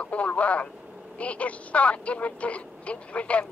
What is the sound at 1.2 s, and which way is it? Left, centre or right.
Speech, left.